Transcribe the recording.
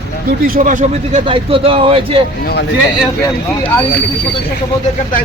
দুটি সভা সমিতিকে দায়িত্ব দেওয়া হয়েছে, JFMC REDC সদস্য সভাদেরকে।